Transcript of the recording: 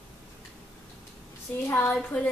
See how I put it?